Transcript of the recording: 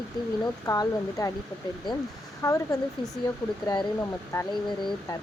வினோத் கால் வந்துட்டு அடிபட்டுடுது. அவருக்கு வந்து ஃபிசியோ கொடுக்குறாரு நம்ம தலைவர்.